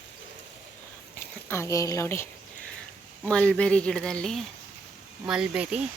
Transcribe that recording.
ಹಾಗೆ ಇಲ್ಲಿ ನೋಡಿ, ಮಲ್ಬೆರಿ ಗಿಡದಲ್ಲಿ ಮಲ್ಬೆರಿ.